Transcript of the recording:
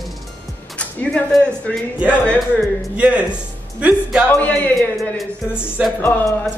You count that as 3? Yes. No, ever. Yes. This guy. Oh yeah, that is. Because it's separate. Oh, I